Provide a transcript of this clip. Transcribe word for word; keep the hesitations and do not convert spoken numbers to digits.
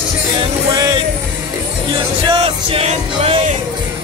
Can't wait. You just can't wait.